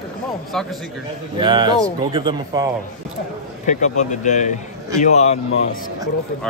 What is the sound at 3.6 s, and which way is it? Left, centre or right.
Speech, left.